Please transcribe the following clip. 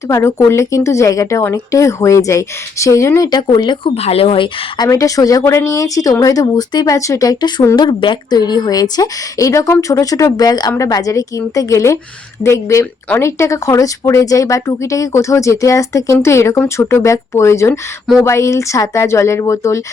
পারো, করলে কিন্তু জায়গাটা অনেকটাই হয়ে যায়, সেই জন্য এটা করলে খুব ভালো হয়। আমি এটা সোজা করে নিয়েছি, তোমরা হয়তো বুঝতেই পারছো এটা একটা সুন্দর ব্যাগ তৈরি হয়েছে। এইরকম ছোট ছোট ব্যাগ আমরা বাজারে কিনতে গেলে দেখবে অনেক টাকা খরচ পড়ে যায়, বা টুকিটাকি কোথাও যেতে আসতে কিন্তু এরকম ছোট ব্যাগ প্রয়োজন। মোবাইল, ছাতা, জলের বোতল।